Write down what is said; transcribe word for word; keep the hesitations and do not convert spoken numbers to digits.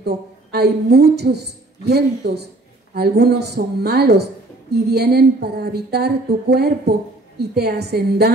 Hay muchos vientos, algunos son malos y vienen para habitar tu cuerpo y te hacen daño.